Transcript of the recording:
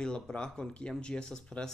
La brakon, kiam ĝi estas preskaŭ.